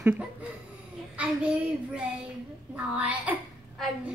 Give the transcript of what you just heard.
I'm very brave. Not. I'm.